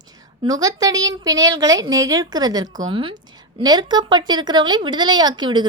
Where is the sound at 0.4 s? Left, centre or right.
Centre.